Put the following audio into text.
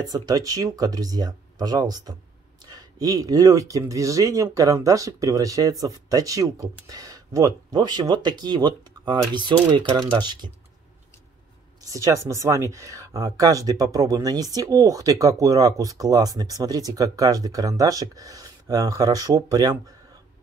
Точилка, друзья, пожалуйста. И легким движением карандашик превращается в точилку. Вот, в общем, вот такие вот веселые карандашики. Сейчас мы с вами каждый попробуем нанести. Ух ты, какой ракурс классный. Посмотрите, как каждый карандашик хорошо прям.